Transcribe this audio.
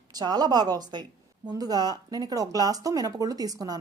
చాలా బాగా వస్తాయి. ముందుగా నేను ఇక్కడ ఒక గ్లాస్తో మినపగుళ్ళు తీసుకున్నాను.